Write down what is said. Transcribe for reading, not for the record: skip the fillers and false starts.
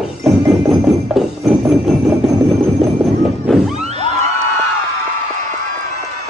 (no speech)